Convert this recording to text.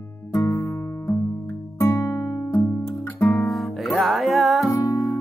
Ja, ja.